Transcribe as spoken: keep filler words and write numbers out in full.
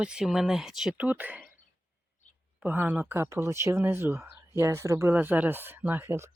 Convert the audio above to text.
Ось у мене чи тут погано капало, чи внизу. Я зробила зараз нахил.